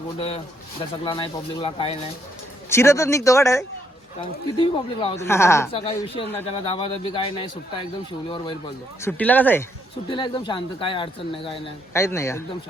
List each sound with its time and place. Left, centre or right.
0.2 s speech: centre